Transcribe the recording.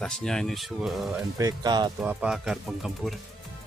Atasnya ini NPK atau apa agar penggembur.